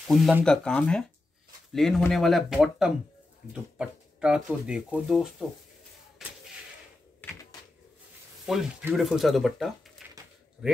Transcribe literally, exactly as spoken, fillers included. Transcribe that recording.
कुंदन का काम है, प्लेन होने वाला है बॉटम। दुपट्टा तो देखो दोस्तों, फुल ब्यूटीफुल सा दुपट्टा।